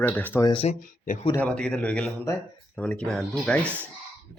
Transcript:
পূৰা ব্যস্ত হৈ আছে। এই সুধা বাতিকেইটা লৈ গ'লে সন্তাই তাৰমানে কিবা আনবো গাইছ।